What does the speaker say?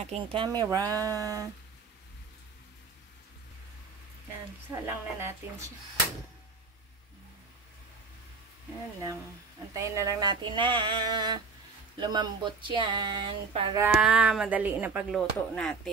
Aking camera. Yan, salang na natin siya. Yan lang. Antayin na lang natin na lumambot yan para madali na pagluto natin.